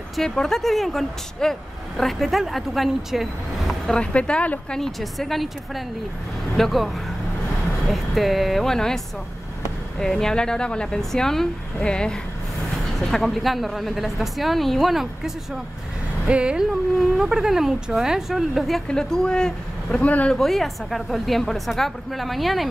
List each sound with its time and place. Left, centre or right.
0.1 s speech: centre
3.8 s speech: centre
4.7 s speech: centre
6.5 s speech: centre
18.9 s speech: centre
20.1 s speech: left
20.3 s speech: centre